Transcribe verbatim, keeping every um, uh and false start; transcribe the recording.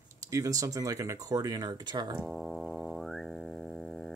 Even something like an accordion or a guitar.